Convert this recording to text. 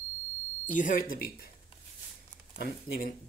You heard the beep. I'm leaving.